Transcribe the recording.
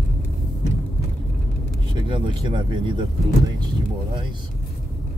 Chegando aqui na Avenida Prudente de Moraes.